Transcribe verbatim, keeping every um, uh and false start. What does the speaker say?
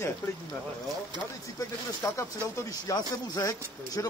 Uklidníme to, jo? Žádný cípek nebude skákat před auto, když já jsem mu řekl, že do